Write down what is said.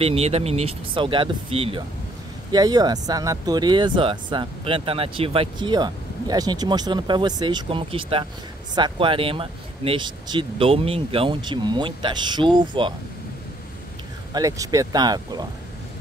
Avenida Ministro Salgado Filho, ó. E aí, ó, essa natureza, ó, essa planta nativa aqui, ó. E a gente mostrando para vocês como que está Saquarema neste domingão de muita chuva, ó. Olha que espetáculo, ó.